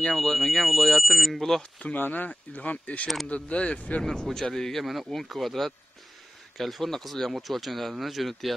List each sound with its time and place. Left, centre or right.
0.1 s speech: centre
2.0 s speech: left
4.0 s speech: centre